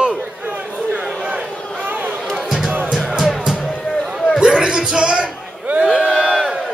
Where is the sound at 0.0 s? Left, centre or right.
Right.